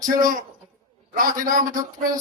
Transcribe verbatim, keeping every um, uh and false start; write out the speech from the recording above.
ছিল প্লাটিনাম।